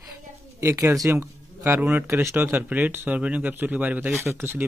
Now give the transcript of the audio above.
ये calcium carbonate cholesterol sulphate capsule के बारे में बताइए, इसका किस लिए।